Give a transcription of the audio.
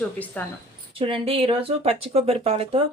చూపిస్తాను. చూడండి, ఈరోజు పచ్చి కొబ్బరి పాలతో